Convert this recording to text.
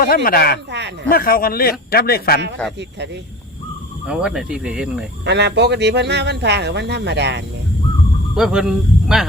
ธรรมดา เมื่อเข้ากันเลขกับเลขฝัน วันอาทิตย์ค่ะดิ เอาวัดไหนที่เห็นเลย อันน่ะปกติเพิ่นมาวันพระกับวันธรรมดาเนี่ย ว่าเพิ่นมา